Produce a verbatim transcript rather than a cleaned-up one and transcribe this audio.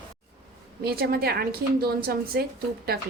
मी याच्यामध्ये आणखीन दोन चमचे तूप टाकले.